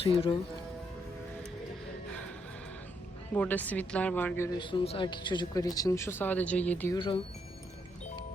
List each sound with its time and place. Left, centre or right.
0.0 s speech: centre
3.3 s speech: centre